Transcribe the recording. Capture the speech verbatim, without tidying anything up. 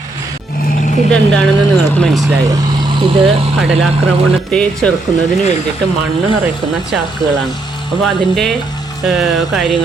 ഇതെന്താണെന്ന് നിങ്ങൾക്ക് മനസ്സിലായോ? ഇത് കടലാക്രമണത്തെ ചെറുക്കുന്നതിന് വേണ്ടിയിട്ട് മണ്ണ് നിറയ്ക്കുന്ന ചാക്കുകളാണ്. അപ്പോൾ അതിന്റെ കാര്യങ്ങൾ.